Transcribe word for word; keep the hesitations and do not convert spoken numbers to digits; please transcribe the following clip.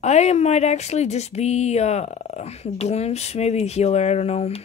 I might actually just be, uh, Glimpse, maybe healer, I don't know.